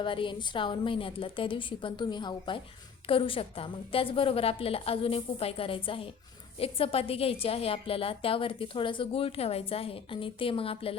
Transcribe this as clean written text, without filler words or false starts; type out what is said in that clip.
येईल श्रावण महिन्यातला, त्या दिवशी पण तुम्ही हा उपाय करू शकता. मग त्याचबरोबर आपल्याला अजून एक उपाय करायचा आहे. एक चपाती घ्यायची आहे आपल्याला, त्यावरती थोडंसं गूळ ठेवायचं आहे आणि ते मग आपल्याला.